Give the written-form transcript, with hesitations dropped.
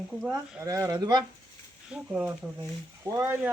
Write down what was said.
અંકુબા. અરે રાજુભા. શું કરો છો તમે? કોઈ નહીં.